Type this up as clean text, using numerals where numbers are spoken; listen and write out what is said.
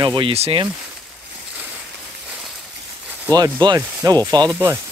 Noble, you see him? Blood, blood. Noble, follow the blood.